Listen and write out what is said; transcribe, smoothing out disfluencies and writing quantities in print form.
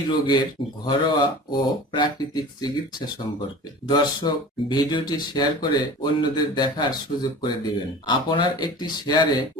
রোগের ঘরোয়া ও প্রাকৃতিক চিকিৎসা সম্পর্কে। দর্শক, ভিডিওটি শেয়ার করে অন্যদের দেখার সুযোগ করে দিবেন। আপনার একটি শেয়ারে